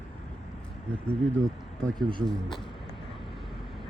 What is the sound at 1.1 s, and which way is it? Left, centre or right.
Speech, centre.